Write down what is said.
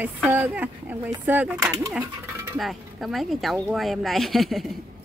Sơ ra, em quay sơ cái cảnh ra. Đây, có mấy cái chậu của em đây.